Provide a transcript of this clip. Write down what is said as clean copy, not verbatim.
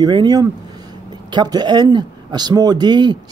Uranium, capital N, a small d,